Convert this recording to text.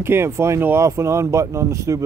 Can't find no off and on button on the stupid.